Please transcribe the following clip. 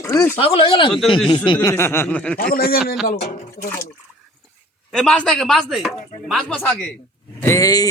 পাগল হয়ে গেলেন, পাগল হয়ে গেলেন। ভালো। এই মাছ দেখে, মাছ দে, মাছ মাছ আগে। এই।